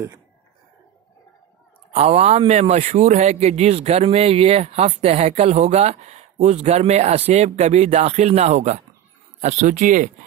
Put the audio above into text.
आवाम में मशहूर है कि जिस घर में ये हफ्त हैकल होगा उस घर में असेब कभी दाखिल ना होगा। अब सोचिए।